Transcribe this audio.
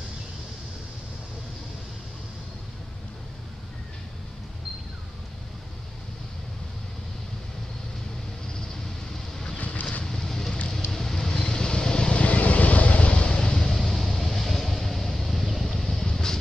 (no speech)